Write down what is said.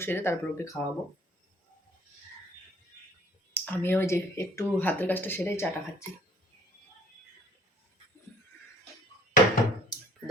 সেরে তারপর ওকে খাওয়াবো। আমি ওই যে একটু হাতের কাজটা সেরেই চাটা খাচ্ছি।